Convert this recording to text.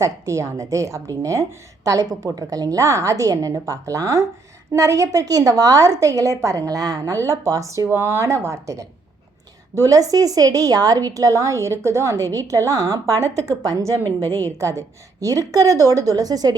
சக்தியானது அப்படின்னு தலைப்பு போட்டிருக்க இல்லைங்களா? அது என்னன்னு பார்க்கலாம். நிறைய பேருக்கு இந்த வார்த்தைகளே பாருங்களேன், நல்ல பாசிட்டிவான வார்த்தைகள். துளசி செடி யார் வீட்டிலலாம் இருக்குதோ அந்த வீட்டிலலாம் பணத்துக்கு பஞ்சம் என்பதே இருக்காது. இருக்கிறதோடு துளசி செடி.